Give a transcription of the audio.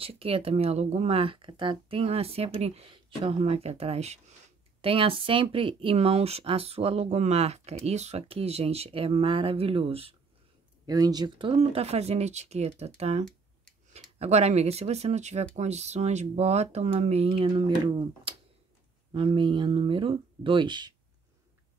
Etiqueta, minha logomarca, tá? Tenha sempre, deixa eu arrumar aqui atrás. Tenha sempre em mãos a sua logomarca. Isso aqui, gente, é maravilhoso. Eu indico, todo mundo tá fazendo etiqueta, tá? Agora, amiga, se você não tiver condições, bota uma meinha número 2.